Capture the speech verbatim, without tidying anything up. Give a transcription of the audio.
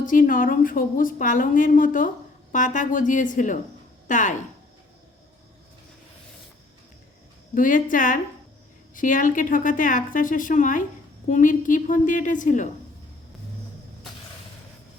কচি নরম সবুজ পালংয়ের মতো পাতা গজিয়েছিল তাই। দুইয়ের চার, শিয়ালকে ঠকাতে আখ চাষের সময় কুমির কী ফন্দি এঁটেছিল?